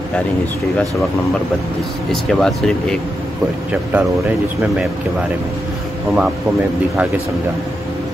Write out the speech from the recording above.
यानी हिस्ट्री का सबक नंबर 32। इसके बाद सिर्फ एक चैप्टर और है जिसमें मैप के बारे में, और मैं आपको मैप दिखा के समझाऊँ।